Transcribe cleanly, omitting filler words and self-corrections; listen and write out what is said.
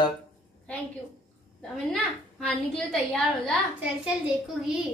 Thank you. तमन्ना, हारने के लिए तैयार हो जा। चल चल देखूंगी।